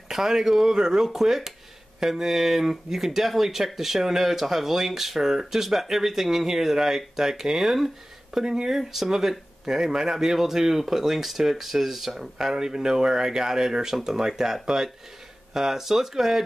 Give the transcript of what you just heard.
Kind of go over it real quick, and then you can definitely check the show notes. I'll have links for just about everything in here that I can put in here. Some of it, I might not be able to put links to it because I don't even know where I got it or something like that. But so let's go ahead.